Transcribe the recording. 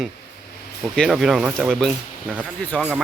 โอเคเนาะพี่น้องเนาะจะไปเบิ้งนะครับคันที่สองกับ